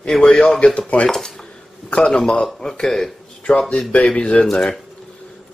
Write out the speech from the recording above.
Anyway, y'all get the point. I'm cutting them up. Okay, let's drop these babies in there.